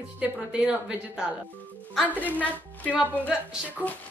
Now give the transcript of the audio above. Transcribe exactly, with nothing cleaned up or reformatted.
Cât și de proteină vegetală. Am terminat prima pungă și acum.